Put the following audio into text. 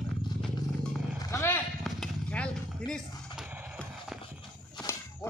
যাবে। খেল ফিনিশ।